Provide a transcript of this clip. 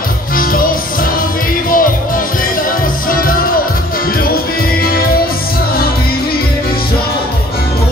Što sam imao, žena sam dao, ljubio sam i nije mi žao.